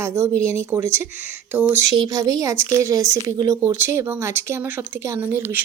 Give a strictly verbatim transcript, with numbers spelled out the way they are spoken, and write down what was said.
আগেও বিরিয়ানি করেছে, তো সেইভাবেই আজকের রেসিপিগুলো করছে। এবং আজকে আমার সবথেকে আনন্দের বিষয়।